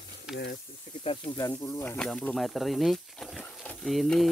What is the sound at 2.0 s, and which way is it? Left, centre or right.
Speech, centre.